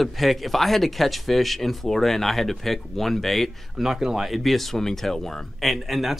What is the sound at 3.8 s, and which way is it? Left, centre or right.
Speech, centre.